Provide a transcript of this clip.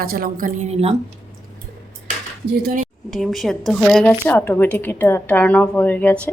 কাঁচা লঙ্কা নিয়ে নিলাম। যেহেতু ডিম সেদ্ধ হয়ে গেছে, অটোমেটিক এটা টার্ন অফ হয়ে গেছে।